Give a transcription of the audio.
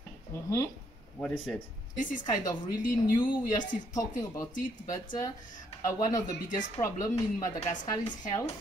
What is it? This is kind of really new. We are still talking about it, but one of the biggest problems in Madagascar is health.